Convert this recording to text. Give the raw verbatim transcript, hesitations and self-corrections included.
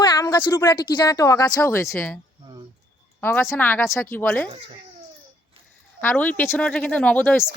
ওই আম গাছের উপরে একটা কি যেন একটা অগাছাও হয়েছে, অগাছা না আগাছা কি বলে। আর ওই পেছনে ওটা কিন্তু নবোদয় স্কুল।